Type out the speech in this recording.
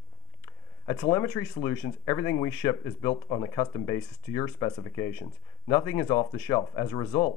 At Telemetry Solutions, everything we ship is built on a custom basis to your specifications. Nothing is off the shelf. As a result,